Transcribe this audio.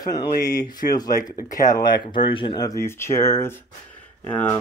Definitely feels like the Cadillac version of these chairs.